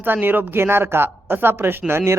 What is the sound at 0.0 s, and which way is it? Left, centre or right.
Speech, right.